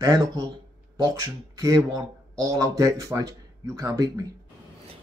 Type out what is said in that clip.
Bare knuckle, boxing, K1, all out dirty fight, you can't beat me.